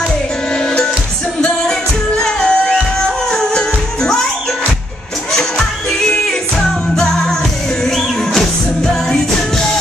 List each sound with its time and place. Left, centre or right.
0.5 s music: centre
5.3 s music: centre